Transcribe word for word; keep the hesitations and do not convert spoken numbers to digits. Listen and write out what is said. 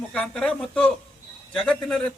ಮುಖಾಂತರ ಮತ್ತು ಜಗತ್ತಿನಲ್ಲಿ.